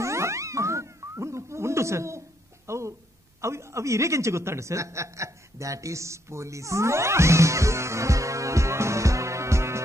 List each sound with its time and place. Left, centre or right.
0.0 s boing: right
3.3 s a man's voice: right